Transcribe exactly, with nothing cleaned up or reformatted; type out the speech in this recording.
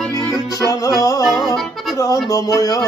Pričana, rano moja.